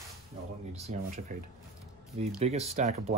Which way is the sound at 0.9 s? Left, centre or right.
Right.